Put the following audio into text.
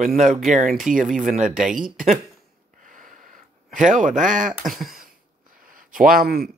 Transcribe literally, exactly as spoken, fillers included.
With no guarantee of even a date. Hell with that. That's why I'm